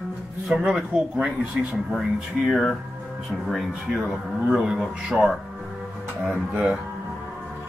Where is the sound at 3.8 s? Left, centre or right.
Centre.